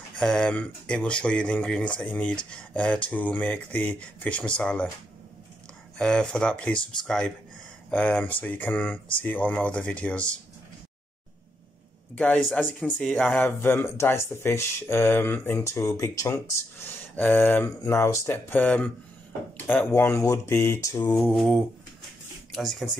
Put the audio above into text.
It will show you the ingredients that you need to make the fish masala. For that, please subscribe so you can see all my other videos. Guys, as you can see, I have diced the fish into big chunks. Now, step one would be to, as you can see,